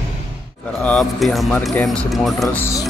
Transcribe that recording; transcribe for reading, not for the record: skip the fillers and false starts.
अगर आप भी हमारे KMC Motors.